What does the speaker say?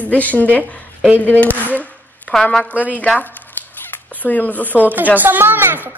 Biz de şimdi eldivenimizin parmaklarıyla suyumuzu soğutacağız şimdi. Tamamen.